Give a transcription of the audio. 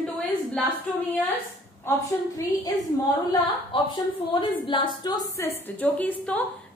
2 is blastomeres, option 3 is morula, option 4 is blastocyst, جو کہ اس توں۔